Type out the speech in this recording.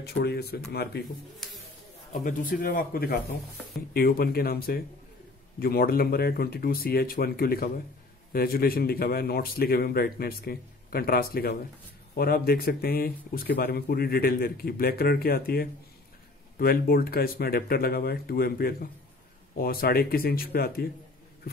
छोड़िए इस MRP को। अब मैं दूसरी तरफ आपको दिखाता हूँ, एओपन के नाम से जो मॉडल नंबर है 22CH1Q लिखा हुआ है, रेजुलेशन लिखा हुआ है, नॉट्स लिखे हुए हैं ब्राइटनेस के, कंट्रास्ट लिखा हुआ है, और आप देख सकते हैं उसके बारे में पूरी डिटेल दे रखी है। ब्लैक कलर की आती है, 12 वोल्ट का इसमें अडेप्टर लगा हुआ है 2 एम्पियर का, और 21.5 इंच पे आती है।